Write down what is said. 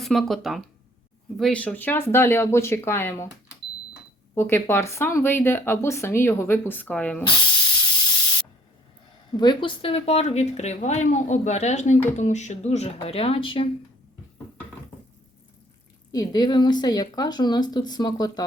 Смакота. Вийшов час, далі або чекаємо, поки пар сам вийде, або самі його випускаємо. Випустили пар, відкриваємо обережненько, тому що дуже гаряче. І дивимося, яка ж у нас тут смакота.